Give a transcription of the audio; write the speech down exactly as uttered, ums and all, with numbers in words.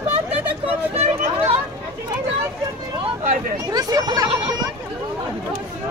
Hadi. Burası yok.